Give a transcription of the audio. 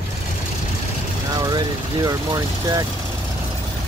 Now we're ready to do our morning check.